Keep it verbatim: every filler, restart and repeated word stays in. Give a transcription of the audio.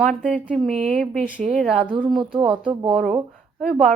আমাদের একটি মেয়ে বেশে রাধুর মতো অত বড়, ওই বারো।